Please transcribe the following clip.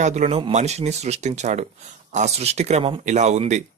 మనిషిని సృష్టించాడు. ఆ సృష్టి క్రమం ఇలా ఉంది.